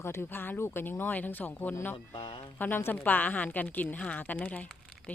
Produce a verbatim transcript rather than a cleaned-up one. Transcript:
ก็ถือพาลูกกันยังน้อยทั้งสองคนเนาะ เขานำสำปาอาหารกันกินหากันได้ไดไป